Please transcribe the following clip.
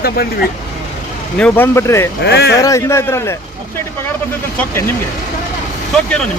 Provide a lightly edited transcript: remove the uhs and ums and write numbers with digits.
ಬಂದ್ವಿ. ನೀವು ಬಂದ್ಬಿಟ್ರಿ ಸರ, ಹಿಂದೆ ಇದ್ರಲ್ಲಿ. ಪಗಾರ ಬರ್ತೈತೆ ಸೊಕ್ಕೆ ನಿಮಗೆ, ಸೊಕ್ಕೇನೋ ನಿಮ್ಗೆ.